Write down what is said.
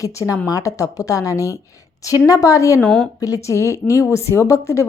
ఇచ్చిన మాట తప్పుతానని చిన్న భార్యను పిలిచి నీవు శివభక్తుడి.